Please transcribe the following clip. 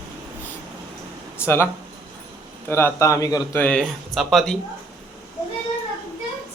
चला तर आता आम्ही करतोय चपाती.